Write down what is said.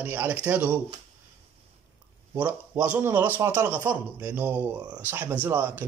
على اجتهاده هو. وأظن ان الله سبحانه وتعالى غفر له لأنه صاحب منزله.